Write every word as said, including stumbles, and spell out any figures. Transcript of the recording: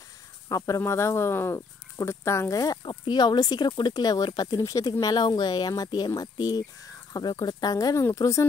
அப்புறமா தான் கொடுத்தாங்க. அப்பயும் அவ்வளோ சீக்கிரம் கொடுக்கல, ஒரு பத்து நிமிஷத்துக்கு மேலே அவங்க ஏமாற்றி ஏமாற்றி அப்புறம் கொடுத்தாங்க. நாங்கள் ப்ரொசோன்.